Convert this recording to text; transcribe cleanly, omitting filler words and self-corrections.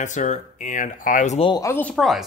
Answer, and I was a little surprised.